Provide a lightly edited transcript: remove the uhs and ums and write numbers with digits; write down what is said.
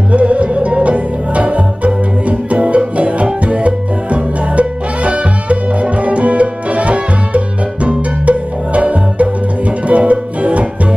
Llévala pa'l rincón y apriétala. Llévala pa'l rincón y apriétala.